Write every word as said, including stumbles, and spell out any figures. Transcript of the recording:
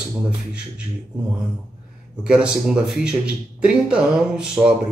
Segunda ficha de um ano. Eu quero a segunda ficha de trinta anos sóbrio.